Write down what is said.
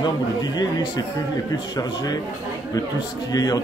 Non, le Didier, lui, est plus chargé de tout ce qui est.